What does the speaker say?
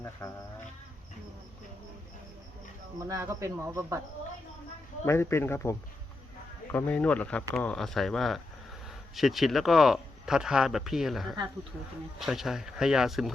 นะครับ หมอนาก็เป็นหมอบำบัด ไม่ได้เป็นครับผม ก็ไม่นวดหรอกครับ ก็อาศัยว่า ฉีดๆแล้วก็ทาๆแบบพี่แหละฮะ ทาถูๆใช่ไหม ใช่ๆให้ยาซึม